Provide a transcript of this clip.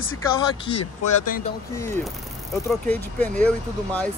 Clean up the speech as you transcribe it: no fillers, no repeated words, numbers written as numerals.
Esse carro aqui foi até então que eu troquei de pneu e tudo mais.